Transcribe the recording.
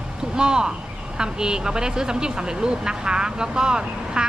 ทุกหม้อทำเองเราไม่ได้ซื้อน้ำจิ้มสำเร็จรูปนะคะ แล้วก็ทาง